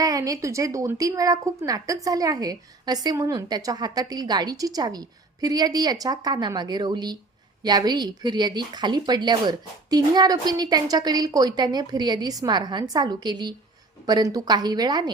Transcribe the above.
याने तुझे 2-3 वेळा खूप नाटक झाले आहे, असे म्हणून त्याच्या हातातील गाडीची चावी फिर्यादी याच्या कानामागे रोवली. यावेळी फिर्यादी खाली पडल्यावर तिन्ही आरोपींनी त्यांच्याकडील कोयत्याने फिर्यादीस मारहाण चालू केली. परंतु काही वेळाने.